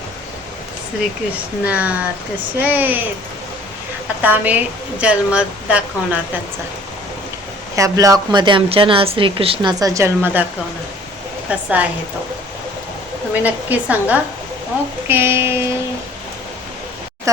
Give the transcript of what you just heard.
श्रीकृष्णा कसे आहेत? आता आम्ही जन्म दाखवणार त्यांचा. ह्या ब्लॉकमध्ये आमच्या ना श्रीकृष्णाचा जन्म दाखवणार, कसा आहे तो. तुम्ही नक्की सांगा. ओके.